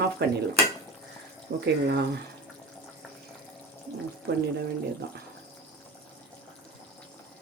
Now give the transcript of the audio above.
Of பண்ணிடலாம். ஓகேங்களா? Of பண்ணிட வேண்டியதுதான்.